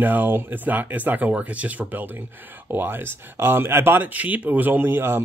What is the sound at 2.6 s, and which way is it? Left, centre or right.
Speech, right.